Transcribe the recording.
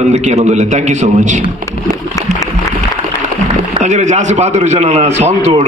ಏನೊಂದಿಲ್ಲ. Thank you so much. ಅಂಜನೆ ಜಾಸ್ತಿ ಪಾತ್ರ ಜನ ಸಾಂಗ್ ತೋಡು.